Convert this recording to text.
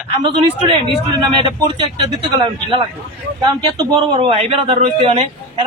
আমরা যখন স্টুডেন্ট নামে একটা পরিচয় একটা দিতে গেলাম ঘৃণা লাগবে, কারণ কি এত বড় বড় ভাই বেড়াদার রয়েছে, মানে।